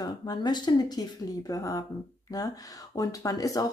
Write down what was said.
Man möchte eine tiefe Liebe haben, ne? Und man ist auch